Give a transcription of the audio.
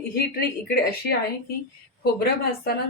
ही trick इकडे अशी आहे की खोबरं भाजताना.